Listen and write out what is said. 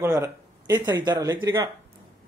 Colgar esta guitarra eléctrica.